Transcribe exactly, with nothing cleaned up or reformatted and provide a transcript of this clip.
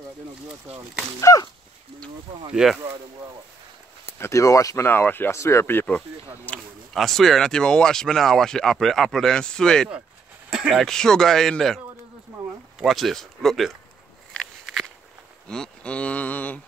They don't grow at all. Ah. Yeah. Not even wash me now, wash it. I swear, people. I swear, not even wash me now, wash the apple. The apple then sweet. Like sugar in there. Watch this. Look this. Mm-mm.